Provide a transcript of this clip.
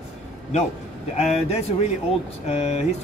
No, there's a really old history.